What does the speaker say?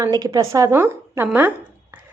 அன்னைக்கு பிரசாதம் நம்ம.